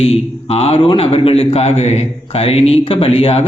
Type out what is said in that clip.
Aaron அவர்களுக்காக கரைநீக்க பலியாக.